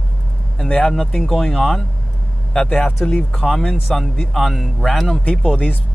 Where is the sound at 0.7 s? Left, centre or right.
Left.